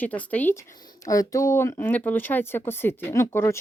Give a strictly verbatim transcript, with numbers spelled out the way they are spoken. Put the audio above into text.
Стоїть, е, то не виходить косити. Ну, коротше,